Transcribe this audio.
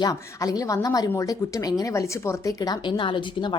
അല്ലെങ്കിൽ വന്ന മരുമോളുടെ കുറ്റം എങ്ങനെ വലിച്ചു പുറത്തേക്കിടാം എന്നാലോചിക്കുന്ന.